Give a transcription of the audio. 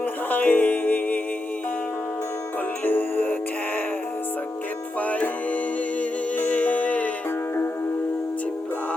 ให้ ก็เหลือแค่สะเก็ดไฟ ที่ปลา